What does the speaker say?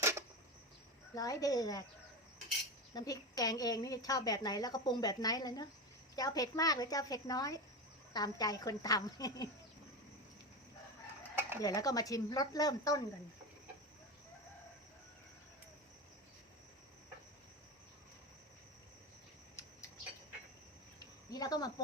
ร้อยเดือด น้ำพริกแกงเองนี่ชอบแบบไหนแล้วก็ปรุงแบบไหนเลยเนาะจะเอาเผ็ดมากหรือจะเอาเผ็ดน้อย ตามใจคนทำ เดี๋ยวแล้วก็มาชิมรสเริ่มต้นกัน นี่เราก็มาปรุง